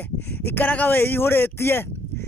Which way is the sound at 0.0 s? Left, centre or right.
Left.